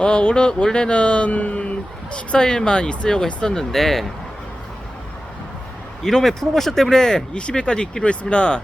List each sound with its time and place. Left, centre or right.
0.0 s speech: centre
6.0 s speech: centre